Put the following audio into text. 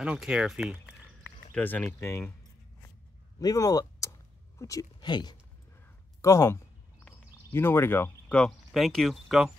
I don't care if he does anything. Leave him alone. Would you? Hey, go home. You know where to go. Go. Thank you. Go.